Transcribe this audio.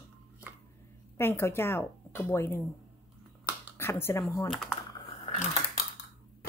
แป้งข้าวเจ้ากระบวยหนึ่ง คั่นใส่น้ำร้อน